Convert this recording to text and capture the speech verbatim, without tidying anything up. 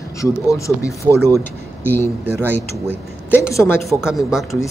should also be followed in the right way. Thank you so much for coming back to this.